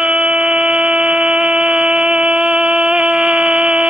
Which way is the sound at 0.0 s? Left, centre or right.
Right.